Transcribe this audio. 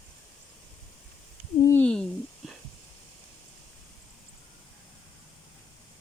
นี่